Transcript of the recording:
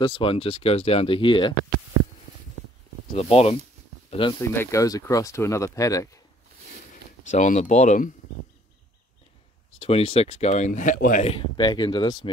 This one just goes down to here, to the bottom. I don't think that goes across to another paddock. So on the bottom, it's 26 going that way back into this.